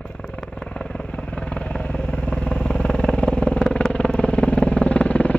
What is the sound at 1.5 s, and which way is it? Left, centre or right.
Vehicle, left.